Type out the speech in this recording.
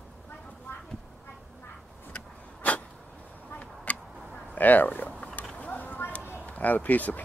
There we go. Add a piece of